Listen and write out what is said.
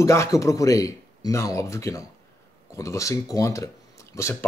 Lugar que eu procurei. Não, óbvio que não. Quando você encontra, você